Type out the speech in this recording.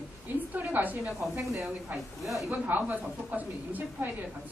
History 가시면 검색 내용이 다 있고요. 이건 다음번에 접속하시면 임시 파일을 다시.